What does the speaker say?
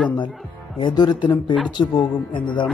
വന്നാൽ ഏതൊരുത്തനും പേടിച്ചു പോകും എന്നതാണ്.